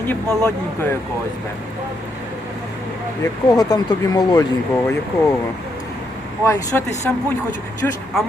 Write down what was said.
Мені б молоденького якогось би. Якого там тобі молоденького, якого? Ой, що ти, шампунь хочу? Чуєш, а